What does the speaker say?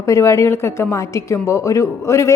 പരിപാടികൾക്കൊക്കെ മാറ്റിക്കുമ്പോൾ ഒരു